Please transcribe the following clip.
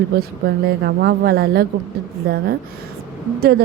பேசிப்பாங்களே, எங்கள் அம்மா அப்பா நல்லா கும்பிட்டுட்டு இருந்தாங்க. இந்த.